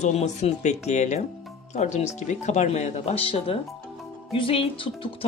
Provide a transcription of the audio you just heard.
Olmasını bekleyelim. Gördüğünüz gibi kabarmaya da başladı. Yüzeyi tuttuktan